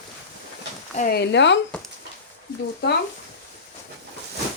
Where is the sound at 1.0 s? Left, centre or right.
Left.